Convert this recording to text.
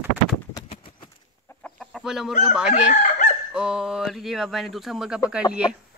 वाला मुर्गा भाग गया और ये अब मैंने दूसरा मुर्गा पकड़ लिए।